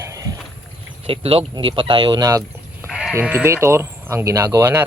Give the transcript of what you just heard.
Sa itlog, hindi pa tayo nag incubator. Ang ginagawa natin.